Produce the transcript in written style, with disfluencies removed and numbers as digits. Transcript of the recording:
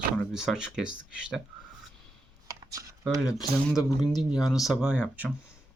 Sonra bir saç kestik işte. Öyle planını da bugün değil, yarın sabah yapacağım.